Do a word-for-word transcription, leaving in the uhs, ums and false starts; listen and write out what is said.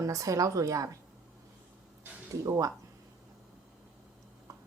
နှစ်ဆယ်လောက်ဆိုရပြီဒီအိုးက။